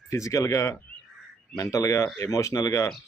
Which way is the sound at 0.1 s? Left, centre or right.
Left.